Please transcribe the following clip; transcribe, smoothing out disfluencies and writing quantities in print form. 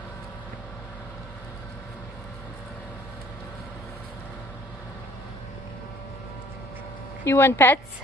You want pets?